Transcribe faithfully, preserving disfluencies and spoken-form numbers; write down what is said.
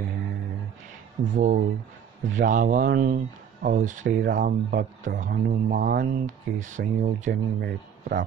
हैं, वो रावण और श्री राम भक्त हनुमान के संयोजन में प्राप्त।